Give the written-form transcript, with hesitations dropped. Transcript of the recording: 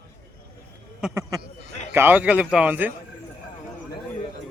కావచ్చు చెప్తావా మంచి.